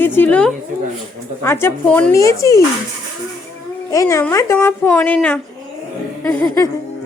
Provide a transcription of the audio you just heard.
ছিল। আচ্ছা, ফোন নিয়েছি, এই না মা, তোমার ফোন, এই না।